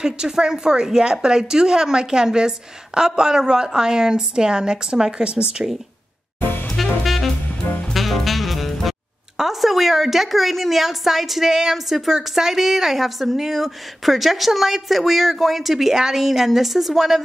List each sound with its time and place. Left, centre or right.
0.0 s a woman's voice: centre
6.4 s music: left
6.7 s music: centre
9.4 s a woman's voice: centre